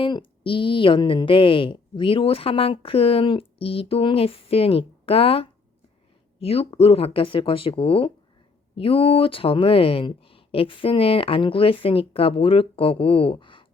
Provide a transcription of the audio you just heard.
2였는데 위로 4만큼 이동했으니까 6으로 바뀌었을 것이고, 요 점은 x는 안 구했으니까 모를 거고.